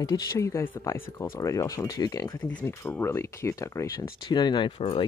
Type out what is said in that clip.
I did show you guys the bicycles already. I'll show them to you again because I think these make for really cute decorations. $2.99 for